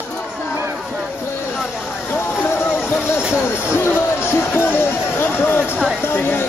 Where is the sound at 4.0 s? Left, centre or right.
Left.